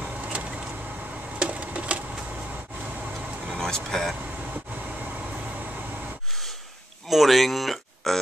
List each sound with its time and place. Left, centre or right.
1.4 s a sound: right
3.5 s speech: centre
7.1 s speech: centre